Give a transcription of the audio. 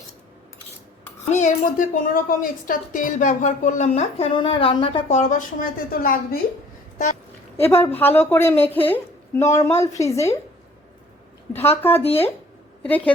আমি এর মধ্যে কোনো রকম এক্সট্রা তেল ব্যবহার করলাম না, কেননা রান্নাটা করবার সময়তে তো লাগবেই। তা এবার ভালো করে মেখে নর্মাল ফ্রিজে ঢাকা দিয়ে রেখে।